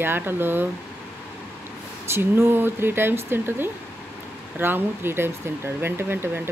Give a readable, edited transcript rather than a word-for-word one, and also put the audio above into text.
ఆటలో చిన్ను 3 టైమ్స్ తింటుంది, రాము 3 టైమ్స్ తింటాడు. వెంట వెంట వెంట.